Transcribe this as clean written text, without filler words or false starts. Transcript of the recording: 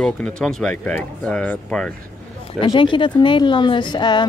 Ook in het Transwijkpark. En denk je dat de Nederlanders